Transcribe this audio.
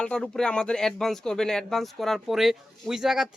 মালটার উপরে আমাদের অ্যাডভান্স করবেন। অ্যাডভান্স করার পরে ওই জায়গা।